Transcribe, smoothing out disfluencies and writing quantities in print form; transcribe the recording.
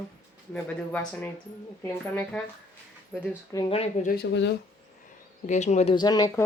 મેં બધું વાસણ ક્લીન કરી નાખ્યા, બધું ક્લીન કરી નાખ્યું, જોઈ શકો છો. ગેસનું બધું ઉજાડ નાખ્યું.